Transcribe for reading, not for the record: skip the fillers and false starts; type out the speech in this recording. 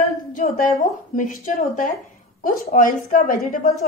जो होता है वो मिक्सचर होता है कुछ ऑयल्स का, वेजिटेबल्स।